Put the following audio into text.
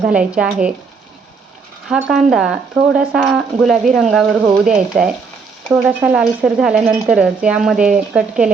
घालायचे आहे. हा कांदा थोडासा गुलाबी रंगावर होऊ द्यायचा आहे. थोडासा लालसर झाल्यानंतरच यामध्ये कट केले.